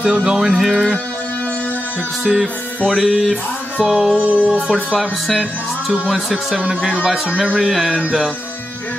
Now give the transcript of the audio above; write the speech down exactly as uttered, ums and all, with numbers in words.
Still going here. You can see forty-four, forty-five percent, two point six seven gigabytes of memory, and uh,